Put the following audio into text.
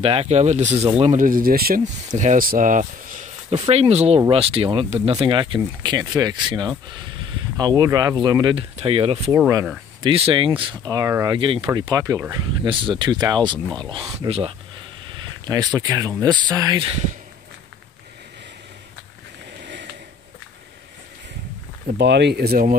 Back of it, this is a limited edition. It has the frame is a little rusty on it, but nothing I can't fix, you know. All-wheel drive limited Toyota 4Runner. These things are getting pretty popular. And this is a 2000 model. There's a nice look at it on this side. The body is almost